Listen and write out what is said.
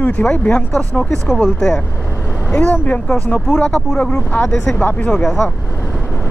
हुई थी भाई। भयंकर स्नो किसको बोलते हैं, एकदम भयंकर स्नो। पूरा का पूरा ग्रुप आधे से ही वापिस हो गया था।